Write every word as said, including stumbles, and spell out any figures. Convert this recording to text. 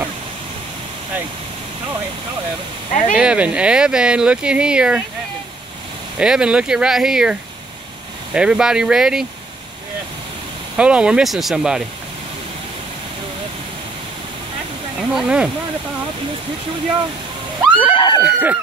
Hey, call him, call Evan. Evan. Evan, Evan, look at here. Evan. Evan, look at right here. Everybody ready? Yeah. Hold on, we're missing somebody. I don't know. Mind if I hop in this picture with y'all?